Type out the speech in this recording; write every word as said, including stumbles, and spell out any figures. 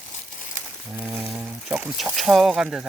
음, 조금 촉촉한 데서.